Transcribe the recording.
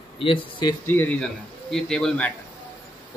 ये सेफ्टी के रीज़न है। ये टेबल मैट है।